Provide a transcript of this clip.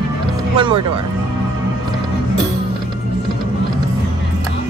One more door.